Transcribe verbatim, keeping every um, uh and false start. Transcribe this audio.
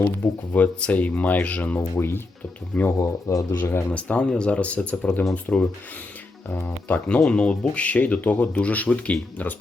Ноутбук в цей майже новий, тобто в нього дуже гарний стан, я зараз все це продемонструю. Так, ну ноутбук ще й до того дуже швидкий.